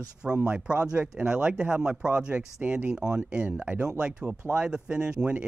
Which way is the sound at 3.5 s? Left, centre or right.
Right.